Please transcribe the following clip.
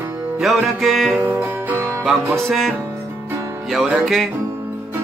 ¿Y ahora qué vamos a hacer? ¿Y ahora qué?